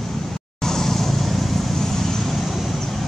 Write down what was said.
(no speech)